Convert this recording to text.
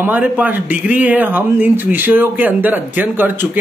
हमारे पास डिग्री है, हम इन विषयों के अंदर अध्ययन कर चुके।